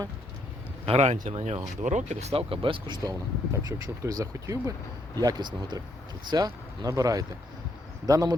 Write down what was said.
Гарантія на нього 2 роки, доставка безкоштовна. Так що, якщо хтось захотів би якісного тракторця, набирайте. В даному